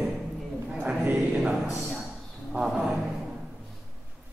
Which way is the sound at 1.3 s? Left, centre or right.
Centre.